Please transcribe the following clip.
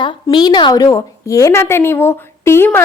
ಮೀನಾ ಅವರು, ಏನತ್ತೆ ನೀವು ಟೀ?